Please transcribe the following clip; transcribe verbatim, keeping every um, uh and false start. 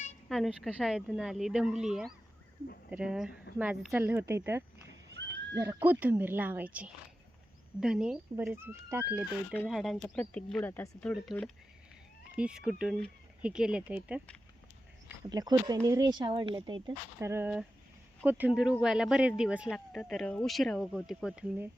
अनुष्का शाळेतून आली, दमली आहे. तर माझं चाललं होतं इथं जरा कोथिंबीर लावायची. धने बरेच टाकले ते इथं झाडांच्या प्रत्येक बुडात असं थोडं थोडं पीस कुटून हे केले तर इथं आपल्या खुरप्याने रेषा वाढल्या तर इथं. तर कोथिंबीर उगवायला बरेच दिवस लागतं, तर उशिरा उगवते कोथिंबीर.